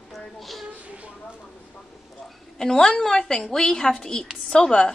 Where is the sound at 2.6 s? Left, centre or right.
Centre.